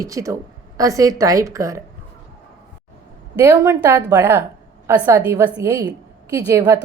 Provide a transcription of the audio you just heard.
इच्छितो असे टाईप कर. देव म्हणतात, बाळा, असा दिवस येईल की जेव्हा.